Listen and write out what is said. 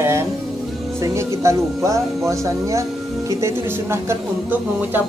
Sehingga kita lupa bahwasannya kita itu disunahkan untuk mengucapkan.